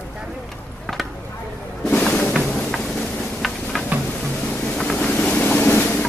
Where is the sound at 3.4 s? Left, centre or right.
Centre.